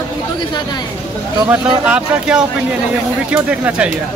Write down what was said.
भूतों के साथ आए हैं। तो मतलब आपका क्या ओपिनियन है, ये मूवी क्यों देखना चाहिए?